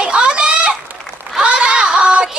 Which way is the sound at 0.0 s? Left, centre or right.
Right.